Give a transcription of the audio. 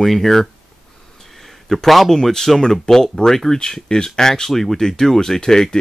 Here. The problem with some of the bolt breakage is actually what they do is they take